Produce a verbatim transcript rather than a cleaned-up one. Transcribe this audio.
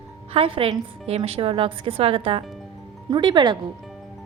Hi friends, ಹೇಮಶಿವ ವ್ಲಾಗ್ಸ್ಗೆ ಸ್ವಾಗತ. ನುಡಿ ಬೆಳಗು.